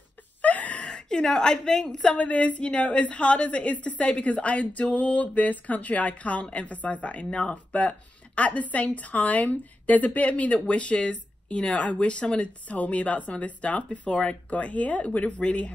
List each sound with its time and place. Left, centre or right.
0.4 s gasp: left
1.2 s a woman's voice: centre
2.0 s a woman's voice: left